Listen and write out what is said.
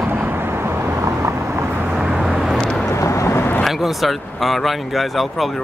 I'm gonna start running, guys. I'll probably